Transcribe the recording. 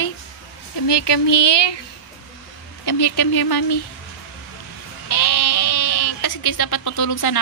Come here, come here. Come here, come here, mommy. Eh, kasi guys, dapat patulog sana.